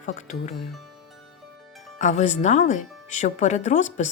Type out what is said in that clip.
Фактурою. А ви знали, що перед розписом